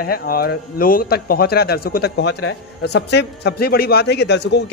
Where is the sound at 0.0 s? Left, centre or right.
Left.